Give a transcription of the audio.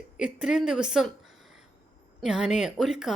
ഇത്രയും ദിവസം ഞാൻ ഒരു